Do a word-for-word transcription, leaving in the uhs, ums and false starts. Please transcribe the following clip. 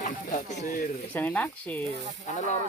Naksir. Sing naksir. Ana loro.